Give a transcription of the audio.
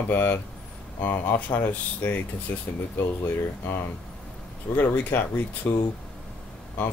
Bad. I'll try to stay consistent with those later. So we're gonna recap week 2.